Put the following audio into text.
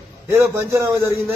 ఏదో పంచనామా జరిగింది.